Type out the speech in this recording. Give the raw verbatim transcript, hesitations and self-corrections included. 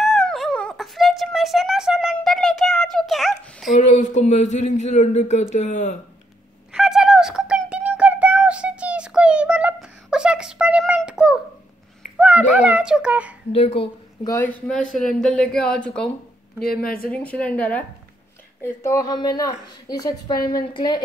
Fridge में से ना सिलेंडर लेके आ चुके हैं। और उसको मेजरिंग सिलेंडर कहते हैं। हाँ चलो उसको कंटिन्यू करते हैं उस चीज को ही, मतलब उस एक्सपेरिमेंट को। वो आधा रह चुका है। देखो गाइस, मैं सिलेंडर लेके आ चुका हूँ, ये मेजरिंग सिलेंडर है। तो हमें ना इस एक्सपेरिमेंट के लिए।